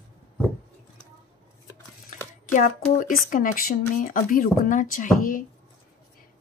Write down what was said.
कि आपको इस कनेक्शन में अभी रुकना चाहिए।